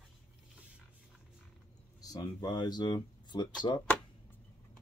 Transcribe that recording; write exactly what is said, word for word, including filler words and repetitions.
Sun visor flips up.